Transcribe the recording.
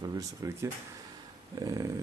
01, 02.